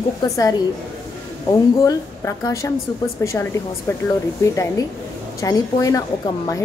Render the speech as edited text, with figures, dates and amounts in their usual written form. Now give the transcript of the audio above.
ఇంకొకసారి ఒంగోలు ప్రకాశం super speciality హాస్పిటల్లో repeat అయింది. చనిపోయిన ఒక మహిళ.